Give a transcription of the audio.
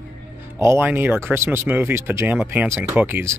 All I need are Christmas movies, pajama pants, and cookies.